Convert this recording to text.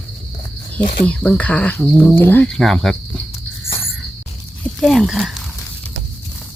เฮ็ดนี่เบิ่งขาเบิ่งติละ งามครับ เฮ็ดแดงค่ะ